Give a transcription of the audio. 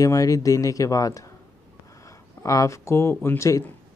GMID देने के बाद आपको उनसे।